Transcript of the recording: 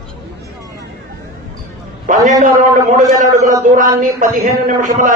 12వ round 3000 అడుగుల దూరాన్ని 15 నిమిషముల.